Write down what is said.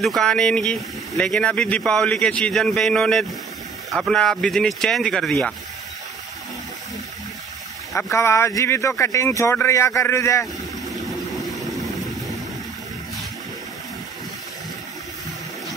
दुकान है इनकी, लेकिन अभी दीपावली के सीजन पे इन्होंने अपना बिजनेस चेंज कर दिया। अब खवास जी भी तो कटिंग छोड़ रही कर रही है।